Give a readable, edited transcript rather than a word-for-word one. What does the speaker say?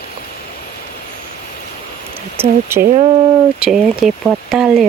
Cho chế chế chỉ bỏ ta liều.